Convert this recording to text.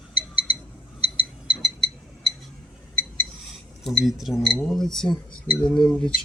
Повітря на вулиці з льодяним.